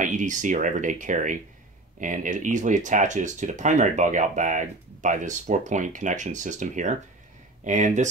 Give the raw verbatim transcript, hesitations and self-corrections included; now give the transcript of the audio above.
E D C or everyday carry, and it easily attaches to the primary bug out bag by this four-point connection system here. And this